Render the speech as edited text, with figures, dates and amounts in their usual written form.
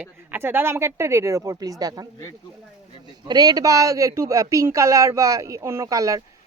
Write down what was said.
আচ্ছা দাদা, আমাকে একটা রেডের ওপর প্লিজ দেখান। রেড বা একটু পিঙ্ক কালার বা অন্য কালার।